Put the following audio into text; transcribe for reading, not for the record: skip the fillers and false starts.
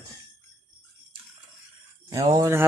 Ngayon.